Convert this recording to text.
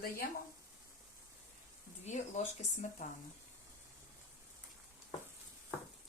Додаємо 2 ложки сметани.